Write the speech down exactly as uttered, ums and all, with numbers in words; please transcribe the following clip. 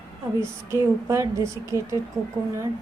अब इसके ऊपर डेसिकेटेड कोकोनट।